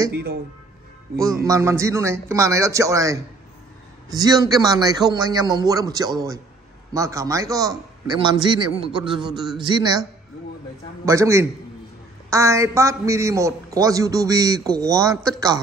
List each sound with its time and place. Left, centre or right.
0.1 s speech: right
1.1 s a man's voice: centre
11.1 s a man's voice: centre